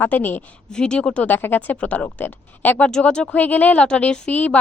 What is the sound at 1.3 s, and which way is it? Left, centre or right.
Speech, left.